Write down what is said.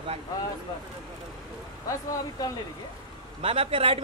बस बस बस, वो अभी टर्न ले लीजिए। मैम आपके राइट।